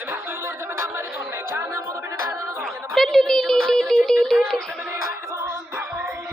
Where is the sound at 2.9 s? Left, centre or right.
Centre.